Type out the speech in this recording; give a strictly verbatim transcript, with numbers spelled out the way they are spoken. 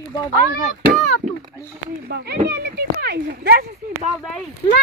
Olha o tanto. Ele, ele tem mais. Deixa esse balde aí.